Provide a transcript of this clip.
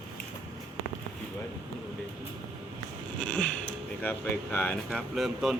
ปิดไว้นี่โอเค นี่ครับไปขายนะครับ เริ่มต้น